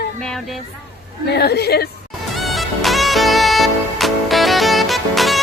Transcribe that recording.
แมวเดส แมวเดส.